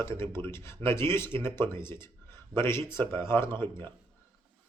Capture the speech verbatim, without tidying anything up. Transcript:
Не будуть. Надіюсь, і не понизять. Бережіть себе, гарного дня.